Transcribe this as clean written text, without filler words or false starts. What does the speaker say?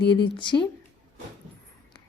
দিয়ে দিচ্ছি।